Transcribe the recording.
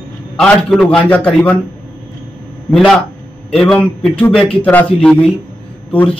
8 kilo गांजा करीबन मिला एवं पिट्ठू बैग की तलाशी ली गई तो।